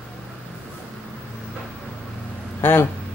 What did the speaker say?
Ha.